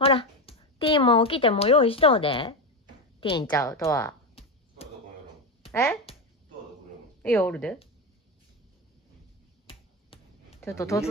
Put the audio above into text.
ほら、ティーンも起きても用意しとうで。ティーンちゃうとは。え？いや、おるで。ちょっと突